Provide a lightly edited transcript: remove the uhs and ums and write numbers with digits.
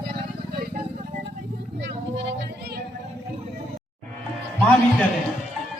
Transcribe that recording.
महाविद्यालय.